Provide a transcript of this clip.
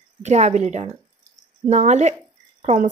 ഗ്രാവിലിഡാണ്. 4.